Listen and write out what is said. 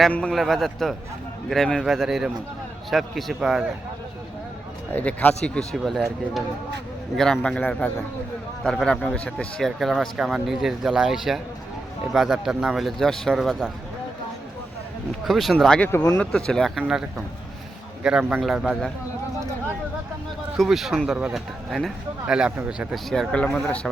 গ্রাম বাংলার বাজার তো, গ্রামের বাজার এরকম সব কিছু পাওয়া যায়। এটা খাসি খুশি বলে আর কি, গ্রাম বাংলার বাজার। তারপরে আপনাদের সাথে শেয়ার করলাম আজকে আমার নিজের জেলা এসে। এই বাজারটার নাম হলো যশোর বাজার। খুবই সুন্দর, আগে খুব উন্নত ছিল, এখন এরকম। গ্রাম বাংলার বাজার খুবই সুন্দর বাজারটা, তাই না? তাহলে আপনাদের সাথে শেয়ার করলাম বন্ধুরা। সবাই।